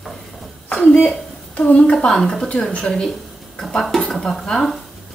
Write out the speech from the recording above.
Şimdi tavamın kapağını kapatıyorum şöyle bir kapak, buz kapakla.